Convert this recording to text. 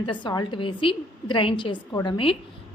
Salt వేసి grind చేసుకోవడమే.